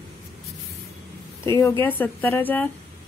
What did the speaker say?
तो ये हो गया 70,000।